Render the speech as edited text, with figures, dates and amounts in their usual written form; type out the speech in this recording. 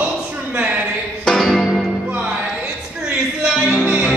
Ultramatic. Why, it's Grease Lightning.